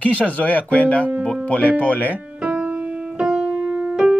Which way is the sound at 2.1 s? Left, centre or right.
Right.